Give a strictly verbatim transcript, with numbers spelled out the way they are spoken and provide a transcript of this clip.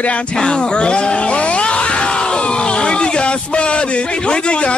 Downtown, girls. Oh! Wendy got smutted. Wait, hold on. Wendy got.